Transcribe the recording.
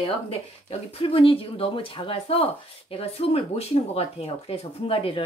근데 여기 풀분이 지금 너무 작아서 얘가 숨을 못 쉬는 것 같아요. 그래서 분갈이를.